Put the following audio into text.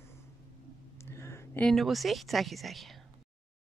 Wenn ich noch was sehe, zeig ich's euch.